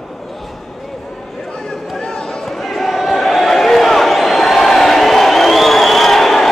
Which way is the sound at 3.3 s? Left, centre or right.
Centre.